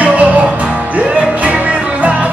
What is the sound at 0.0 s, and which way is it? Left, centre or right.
Music, right.